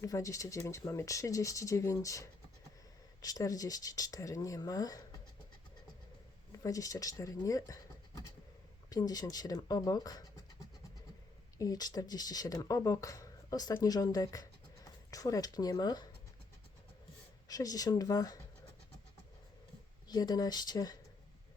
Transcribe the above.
29 mamy, 39, 44 nie ma, 24 nie, 57 obok i 47 obok. Ostatni rządek, czwóreczki nie ma, 62, 11,